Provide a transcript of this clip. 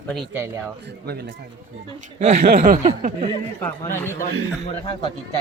ก็ดีใจแล้ว ไม่เป็นไรค่ะ ฝากมา นี่แต่มันมีมูลค่าต่อจิตใจ